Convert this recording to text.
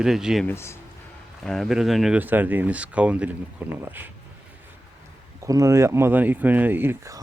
Bilecik'imiz, biraz önce gösterdiğimiz kavun dilimli kurnalar. Kurnaları yapmadan ilk önce ilk